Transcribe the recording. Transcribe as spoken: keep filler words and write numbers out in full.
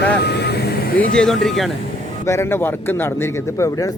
Clean ചെയ്തുകൊണ്ടിരിക്കുകയാണ്. വേറെ work നടന്നിരിക്കുന്നത്. ഇതിപ്പോൾ എവിടെയാണ്?